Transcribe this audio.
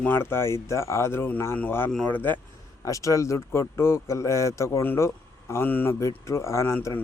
ಮಾಡ್ತಾ ಇದ್ದ. ಆದರೂ ನಾನು ವಾರ್ ನೋಡಿದೆ. ಅಷ್ಟರಲ್ಲಿ ದುಡ್ಡು ಕೊಟ್ಟು ತಗೊಂಡು ಅವನನ್ನು ಬಿಟ್ಟರು. ಆನಂತರ.